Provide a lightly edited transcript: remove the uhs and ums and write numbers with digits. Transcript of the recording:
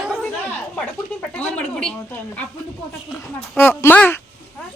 ಮಾ.